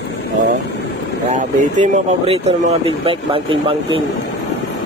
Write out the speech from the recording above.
Oh, grabe. Ito yung mga paborito ng mga big bike, banking-banking.